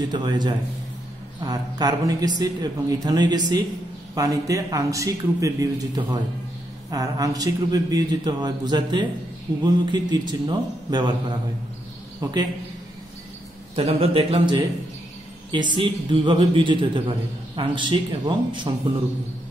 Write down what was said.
হয়ে যায়। আর carbonic acid এবং ইথানোয়িক অ্যাসিড পানিতে আংশিক রূপে বিয়োজিত হয়। আর আংশিক রূপে বিয়োজিত হয় বোঝাতে উভয়মুখী তীর চিহ্ন ব্যবহার করা হয়। ওকে, তাহলে আমরা দেখলাম যে অ্যাসিড দুইভাবে বিয়োজিত হতে পারে, আংশিক এবং সম্পূর্ণরূপে।